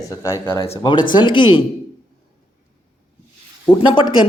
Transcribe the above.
असं काय करायचं बाबडे, चल की, उठ ना पटकन.